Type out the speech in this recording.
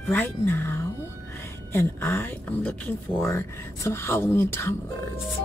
Right now, and I am looking for some Halloween tumblers.